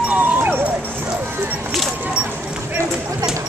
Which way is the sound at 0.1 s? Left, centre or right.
Right.